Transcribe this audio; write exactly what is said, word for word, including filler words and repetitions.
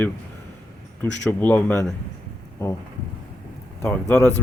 Ту, що була в мене. О. Так, зараз.